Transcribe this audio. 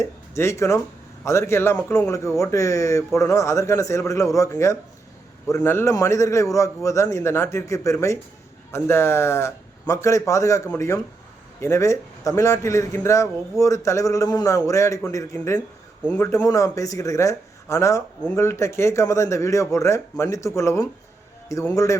ஜெயிக்கணும். அதற்கு எல்லா மக்களும் உங்களுக்கு ஓட்டு போடணும். அதற்கான செயல்பாடுகளை உருவாக்குங்க. ஒரு நல்ல மனிதர்களை உருவாக்குவதுதான் இந்த நாட்டிற்கு பெருமை. அந்த மக்களை பாதுகாக்க முடியும். எனவே தமிழ்நாட்டில் இருக்கின்ற ஒவ்வொரு தலைவர்களிடமும் நான் உரையாடி கொண்டிருக்கின்றேன். உங்கள்கிட்டமும் நான் பேசிக்கிட்டு இருக்கிறேன். ஆனால் உங்கள்கிட்ட கேட்காம தான் இந்த வீடியோ போடுறேன். மன்னித்து கொள்ளவும். இது உங்களுடைய.